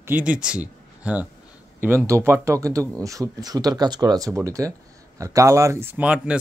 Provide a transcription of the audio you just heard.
কি দিচ্ছি। হ্যাঁ, ইভেন দোপাট্টাও কিন্তু সুতার কাজ করা আছে বডিতে। আর কালার স্মার্টনেস।